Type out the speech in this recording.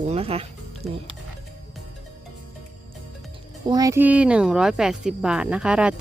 งนะคะนี่ ผู้ให้ที่180 บาทนะคะรา